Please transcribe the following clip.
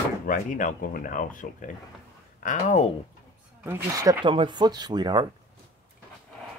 Righty now, go in the house, okay? Ow! You just stepped on my foot, sweetheart.